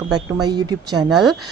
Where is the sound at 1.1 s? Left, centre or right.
Centre.